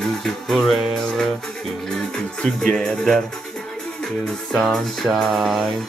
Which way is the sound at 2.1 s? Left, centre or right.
Centre.